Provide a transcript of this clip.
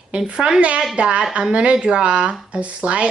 And from that dot, I'm going to draw a slight